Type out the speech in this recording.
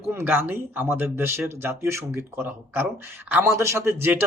গানই আমাদের দেশের জাতীয় সঙ্গীত করা হোক, কারণ আমাদের সাথে যেটা।